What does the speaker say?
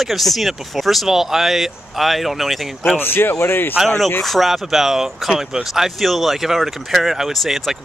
Like I've seen it before. First of all, I don't know anything. Bullshit, what are you, I don't know crap about comic books. I feel like if I were to compare it, I would say it's like